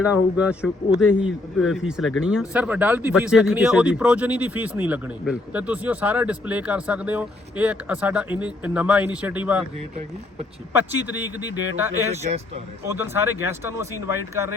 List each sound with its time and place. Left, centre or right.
0.0 s speech: centre
11.2 s speech: centre
12.1 s speech: right
12.9 s speech: centre